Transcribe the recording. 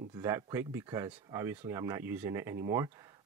that quick because obviously I'm not using it anymore.